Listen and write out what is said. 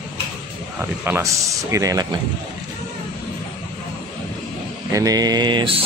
Hari panas ini enak nih. Ini.